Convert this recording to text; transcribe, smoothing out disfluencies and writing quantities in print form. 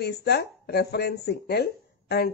Is the reference signal and